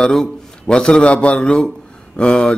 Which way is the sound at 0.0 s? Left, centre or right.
Centre.